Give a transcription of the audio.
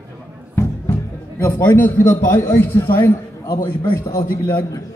Wir freuen uns, wieder bei euch zu sein, aber ich möchte auch die Gelegenheit